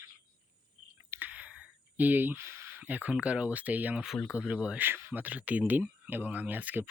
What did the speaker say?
এই এখনকার অবস্থা, এই আমার ফুলকপির বয়স মাত্র 3 দিন এবং আমি আজকে।